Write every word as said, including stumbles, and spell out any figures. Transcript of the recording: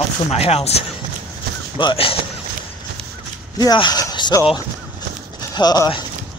From my house. But yeah, so uh,